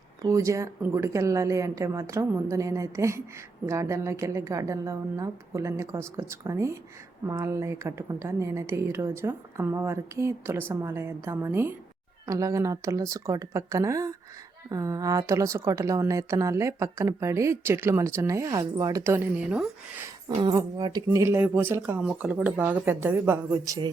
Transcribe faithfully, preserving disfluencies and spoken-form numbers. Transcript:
పూజ గుడికి వెళ్ళాలి అంటే మాత్రం ముందు నేనైతే గార్డెన్లోకి వెళ్ళి గార్డెన్లో ఉన్న పూలన్నీ కోసుకొచ్చుకొని మాలలు అవి కట్టుకుంటాను. నేనైతే ఈరోజు అమ్మవారికి తులసి మాల వేద్దామని. అలాగే నా తులసి కోట పక్కన ఆ తులసి కోటలో ఉన్న విత్తనాలే పక్కన పడి చెట్లు మలుచున్నాయి. అవి వాటితోనే నేను వాటికి నీళ్ళు అవి పోసేలకు ఆ మొక్కలు కూడా బాగా పెద్దవి బాగా వచ్చాయి.